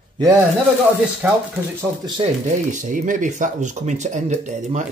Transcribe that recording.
Yeah, never got a discount because it's on the same day, you see. Maybe if that was coming to end at day, they might have